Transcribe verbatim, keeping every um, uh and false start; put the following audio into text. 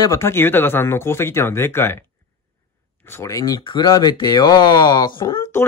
やっぱ武豊さんの功績っていうのはでかい。それに比べてよ、ほんと。